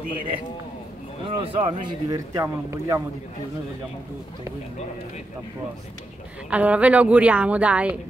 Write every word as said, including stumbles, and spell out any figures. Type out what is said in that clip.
Dire. Non lo so, noi ci divertiamo, non vogliamo di più, noi vogliamo tutto, quindi tutto a posto. Allora ve lo auguriamo, dai.